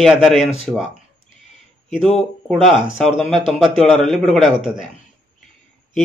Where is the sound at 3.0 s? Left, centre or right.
Centre.